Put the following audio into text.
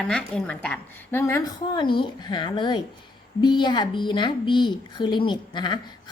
นะ n เหมือนกัน ดังนั้นข้อนี้หาเลย b อะค่ะ b นะ b คือลิมิตนะคะ